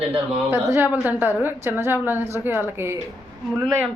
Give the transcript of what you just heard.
పెద్ద చేపలు తింటారు, చిన్న చేపలు అనేసరికి వాళ్ళకి ముళ్ళులే.